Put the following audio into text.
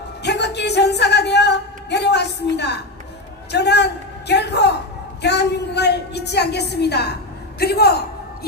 태극기 전사가 되어 내려왔습니다. 저는 결코 대한민국을 잊지 않겠습니다. 그리고.